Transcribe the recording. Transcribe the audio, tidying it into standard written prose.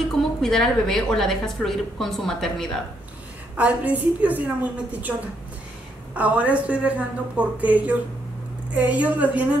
¿Cómo cuidar al bebé o la dejas fluir con su maternidad? Al principio sí era muy metichona. Ahora estoy dejando porque ellos les vienen.